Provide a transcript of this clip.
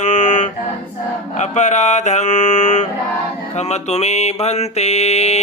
अपराधं खमतु मे भन्ते.